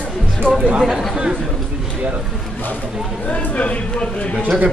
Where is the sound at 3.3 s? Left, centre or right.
Left.